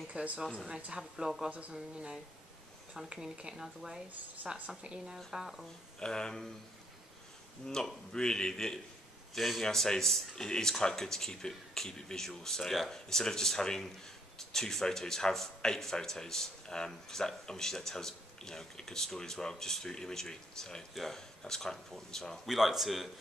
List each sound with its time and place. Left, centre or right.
0.1 s speech: right
0.9 s speech: centre
3.5 s speech: centre
4.6 s speech: right
5.3 s speech: centre
5.9 s speech: centre
7.6 s speech: centre
9.3 s a man's voice: centre
9.6 s speech: centre
20.9 s a man's voice: centre
21.5 s speech: centre
22.5 s a man's voice: centre